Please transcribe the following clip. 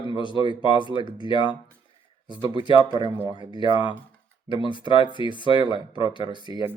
Важливий пазлик для здобуття перемоги, для демонстрації сили проти Росії.